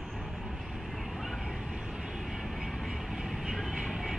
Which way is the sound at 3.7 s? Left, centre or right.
Centre.